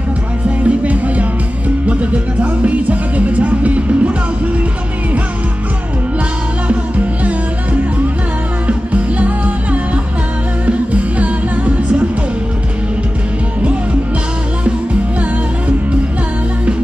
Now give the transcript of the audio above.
ถ้าใครแซงที่เป็นพยานว่าจะดึกกันทั้งปีชักก็ดึกกันทั้งปีพวกเราคือต้องมีฮาเอ้า ลาลาลาลาลาลาลาลาลาลาลา ชักโอ้ ลาลาลาลาลาลา